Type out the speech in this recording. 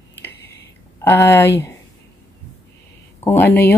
Ay, kung ano yun.